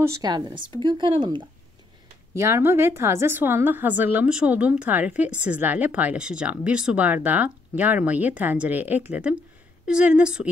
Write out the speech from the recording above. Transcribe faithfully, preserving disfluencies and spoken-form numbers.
Hoş geldiniz. Bugün kanalımda yarma ve taze soğanla hazırlamış olduğum tarifi sizlerle paylaşacağım. Bir su bardağı yarmayı tencereye ekledim. Üzerine su